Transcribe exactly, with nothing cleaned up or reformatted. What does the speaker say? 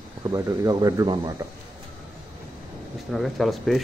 ఒక బెడ్రూమ్, ఇది ఒక బెడ్రూమ్ అనమాట. చూస్తున్నారుగా, చాలా స్పేస్.